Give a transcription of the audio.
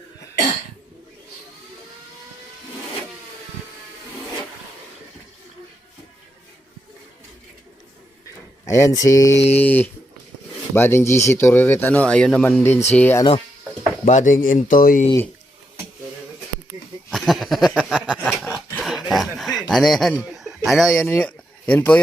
Ayan si Bading GC Turirit, ano, ayun naman din si ano, Bading Intoy. Ano yan? Ano yan, yun po.